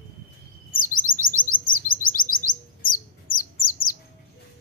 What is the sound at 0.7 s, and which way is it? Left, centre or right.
Chirp, left.